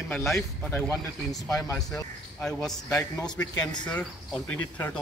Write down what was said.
In my life, but I wanted to inspire myself. I was diagnosed with cancer on 23rd of